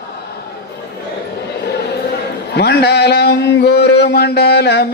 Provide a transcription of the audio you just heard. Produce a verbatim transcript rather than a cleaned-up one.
மண்டலம் குரு மண்டலம்.